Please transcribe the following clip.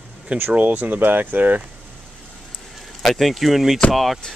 Controls in the back there. I think you and me talked.